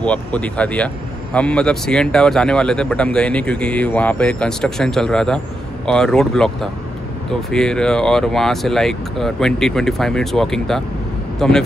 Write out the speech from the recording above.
वो आपको दिखा दिया। हम मतलब CN tower जाने वाले थे बट हम गए नहीं क्योंकि वहाँ पे कंस्ट्रक्शन चल रहा था और रोड ब्लॉक था। तो फिर और वहाँ से like 20-25 minutes walking था, तो हमने।